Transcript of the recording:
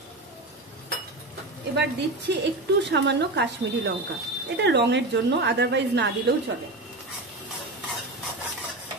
এবার দিচ্ছি একটু সামান্য কাশ্মীরি লঙ্কা, এটা রঙের জন্য, আদারওয়াইজ না দিলেও চলে।